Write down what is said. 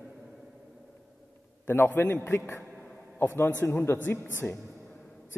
Denn auch wenn im Blick auf 1917